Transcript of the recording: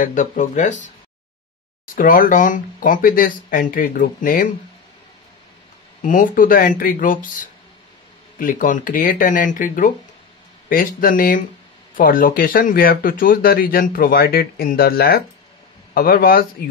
Check the progress. Scroll down, copy this entry group name. Move to the entry groups. Click on create an entry group. Paste the name. For location, we have to choose the region provided in the lab. Ours was